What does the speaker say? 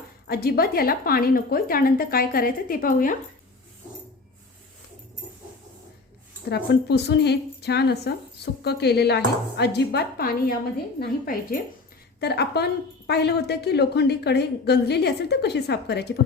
अजिबात याला पाणी नकोय. त्यानंतर काय करायचं ते पाहूया. तर आपण पुसून हे छान असं सुक्कं केलेलं आहे. अजिबात पाणी यामध्ये नाही पाहिजे. तर आपण पाहिलं होतं की लोखंडी कढई गंजलेली असेल तर कशी साफ करायची.